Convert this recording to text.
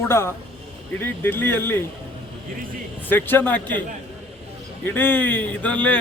ಕೂಡ ಇಡೀ ಡೆಲ್ಲಿಯಲ್ಲಿ ಸೆಕ್ಷನ್ ಹಾಕಿ ಇಡೀ ಇದರಲ್ಲೇ.